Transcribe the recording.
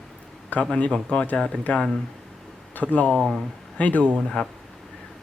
ครับ อันนี้ผมก็จะเป็นการ ทดลองให้ดูนะครับ